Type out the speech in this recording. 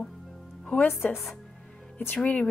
Who is this? It's really,